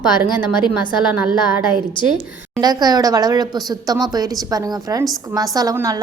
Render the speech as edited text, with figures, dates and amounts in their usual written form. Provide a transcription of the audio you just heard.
பாருங்கள், இந்த மாதிரி மசாலா நல்லா ஆட் ஆயிருச்சு. வெண்டைக்காயோட வளவளப்பு சுத்தமாக போயிடுச்சு பாருங்கள் ஃப்ரெண்ட்ஸ். மசாலாவும் நல்லா.